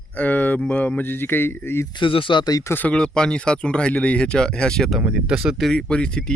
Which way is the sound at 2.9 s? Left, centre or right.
Centre.